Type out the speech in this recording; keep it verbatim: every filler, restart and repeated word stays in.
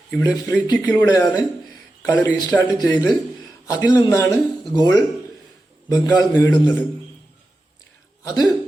ഇവിടെ ഫ്രീ കിക്കിലൂടെയാണ് കളി റീസ്റ്റാർട്ട് ചെയ്ത് അതിൽ നിന്നാണ് ഗോൾ ബംഗാൾ നേടുന്നത്. അത്.